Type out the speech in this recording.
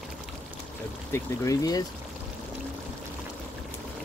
How thick the gravy is.